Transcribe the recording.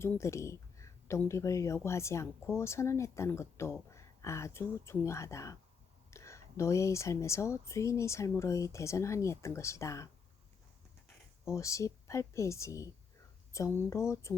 민중들이 독립을 요구하지 않고 선언했다는 것도 아주 중요하다. 노예의 삶에서 주인의 삶으로의 대전환이었던 것이다. 58페이지. 종로.